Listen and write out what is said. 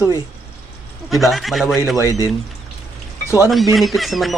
To eh. 'Di ba? Malaway-laway din. So anong benefits naman?